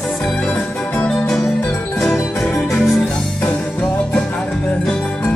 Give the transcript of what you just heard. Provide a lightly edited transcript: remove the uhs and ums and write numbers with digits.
Slapp dra på armen.